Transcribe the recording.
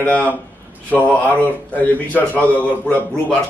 Madam সহ আরো মিশা সওদাগর পুরো গ্রুপ।